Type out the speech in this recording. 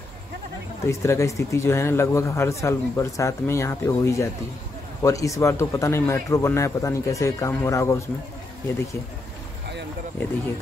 तो इस तरह का स्थिति जो है ना लगभग हर साल बरसात में यहाँ पे हो ही जाती है। और इस बार तो पता नहीं मेट्रो बनना है, पता नहीं कैसे काम हो रहा होगा उसमें। ये देखिए, ये देखिए।